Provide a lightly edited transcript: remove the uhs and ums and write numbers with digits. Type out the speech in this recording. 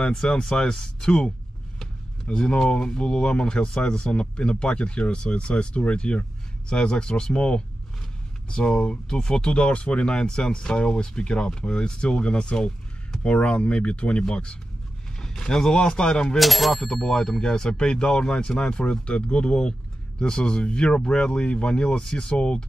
Cents, size 2. As you know, Lululemon has sizes in the pocket here, so it's size 2 right here, size extra small. So for $2.49, I always pick it up. It's still gonna sell for around maybe 20 bucks. And the last item, very profitable item, guys. I paid $1.99 for it at Goodwill. This is Vera Bradley Vanilla Sea Salt.